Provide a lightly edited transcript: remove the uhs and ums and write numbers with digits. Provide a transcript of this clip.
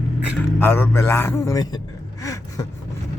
เอารถไปล้างนี่